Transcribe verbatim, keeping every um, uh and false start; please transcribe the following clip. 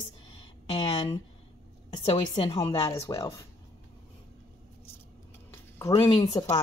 And so we send home that as well. Grooming supply.